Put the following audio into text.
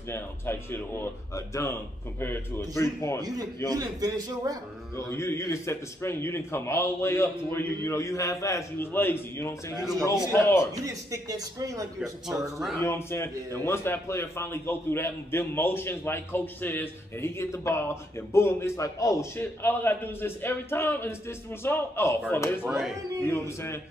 Down type shit or a dunk compared to a 3-point. You didn't finish your route. You didn't set the screen. You didn't come all the way up to where you half-assed. You was lazy. You know what I'm saying? You didn't roll hard. You didn't stick that screen like you were supposed to. You know what I'm saying? Yeah. And once that player finally go through them motions, like coach says, and he get the ball, and boom, it's like, oh shit, all I gotta do is this every time, and it's this the result. Oh, fuck this. You know what I'm saying?